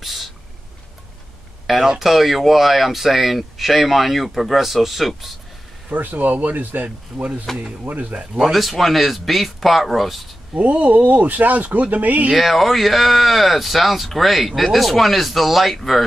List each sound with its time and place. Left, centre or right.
0.0 s a sound: centre
1.7 s speech: centre
5.9 s speech: right
8.4 s speech: centre
10.5 s speech: right
12.3 s speech: centre